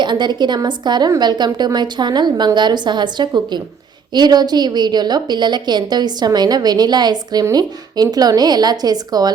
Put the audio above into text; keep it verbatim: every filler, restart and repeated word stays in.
అందరికీ నమస్కారం. Welcome to my channel బంగారు సహస్ర కుకింగ్. ఈరోజు ఈ వీడియోలో పిల్లలకి ఎంతో ఇష్టమైన వెనీలా ఐస్ క్రీమ్ని ఇంట్లోనే ఎలా చేసుకోవాలో.